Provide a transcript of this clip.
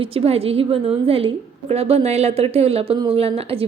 भाजीही बनवून झाली. ढोकळा बनायला तर ठेवला, पण मुलांना अजिबात.